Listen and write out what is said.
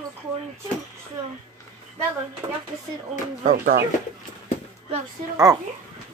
Recording too, so Bella, you have to sit over Oh, God. here. Bella, sit over here.